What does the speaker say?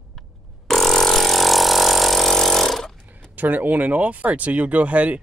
Turn it on and off. All right, so you'll go ahead